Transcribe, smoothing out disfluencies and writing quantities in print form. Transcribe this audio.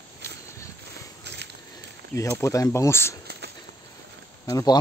Ihaw po tayong bangus. Ano po?